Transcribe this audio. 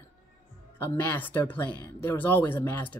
A master plan. There was always a master.